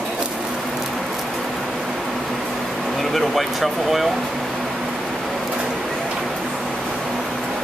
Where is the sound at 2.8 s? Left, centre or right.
Centre.